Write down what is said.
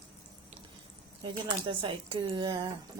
เดี๋ยวยายหลอนจะใส่เกลือ